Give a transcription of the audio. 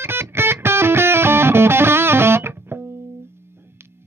(no speech)